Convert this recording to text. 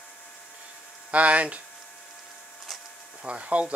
And if I hold